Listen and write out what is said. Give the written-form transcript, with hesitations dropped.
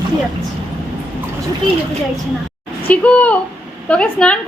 যাচ্ছে, কিছুতেই যেতে চাইছে না। চিকু, তোকে স্নান।